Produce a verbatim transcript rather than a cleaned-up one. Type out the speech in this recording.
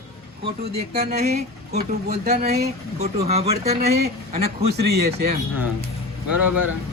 ખોટું દેખતા નહીં, ખોટું બોલતા નહીં, ખોટું સાંભળતા નહીં અને ખુશ રહીએ છે એમ. હા, બરોબર.